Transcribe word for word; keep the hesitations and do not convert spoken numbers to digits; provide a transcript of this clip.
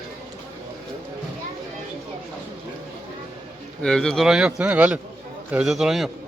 Evde duran yok değil mi Galip? Evde duran yok.